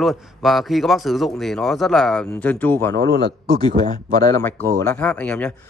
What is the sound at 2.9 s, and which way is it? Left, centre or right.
Speech, right.